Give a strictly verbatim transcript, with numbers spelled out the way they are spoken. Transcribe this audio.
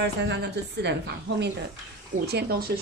二三三三是四人房，后面的五间都是。